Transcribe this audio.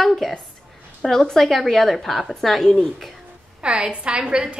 Sunkist. But it looks like every other pop. It's not unique. All right, it's time for the